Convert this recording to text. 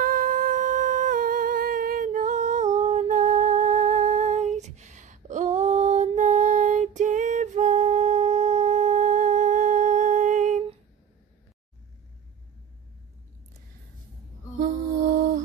Oh night, oh night divine. Oh.